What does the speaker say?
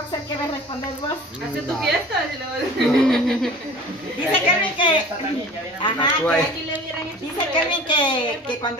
¿Qué me respondes vos? Hace tu fiesta. Dice Kelvin que... Ajá, Aquí le hubieran hecho dice Kelvin que cuando